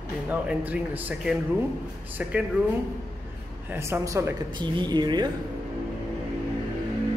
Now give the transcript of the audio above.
We're now entering the second room. Second room has some sort like a TV area.